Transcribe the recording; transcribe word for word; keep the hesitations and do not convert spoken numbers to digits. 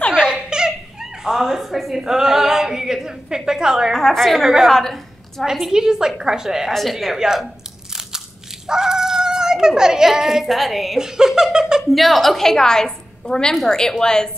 Okay. All this Chrissy is confetti. Oh, you get to pick the color. I have to remember All right, here we go. how to. Do I, I think you just like crush it. Crush it. There we go. Ah, confetti egg. Confetti. No, okay, guys. Remember, it was.